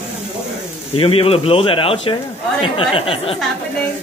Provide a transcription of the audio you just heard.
You gonna be able to blow that out, Shayna? All right, why this is happening?